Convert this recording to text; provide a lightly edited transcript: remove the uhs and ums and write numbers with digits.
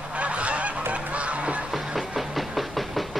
(no speech)